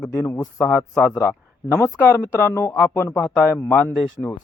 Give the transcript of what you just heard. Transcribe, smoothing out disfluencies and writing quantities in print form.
दिन उत्साहात साजरा. नमस्कार मित्रांनो, आपण पाहताय माणदेश न्यूज.